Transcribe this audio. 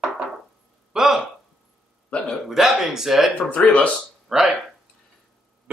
Well, That note. with that being said, From three of us. Right.